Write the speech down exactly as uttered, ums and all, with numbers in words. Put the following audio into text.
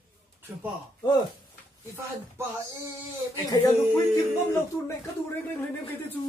Thian pa. Ờ. I van pa em. Thầy à nupui tir ngam lo tu nei ka du reng reng le nem ke te chu.